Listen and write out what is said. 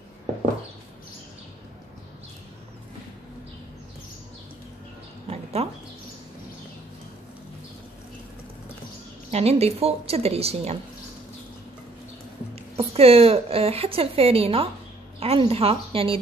هكذا، يعني نضيفو تدريجيا parce que حتى الفارينه عندها يعني.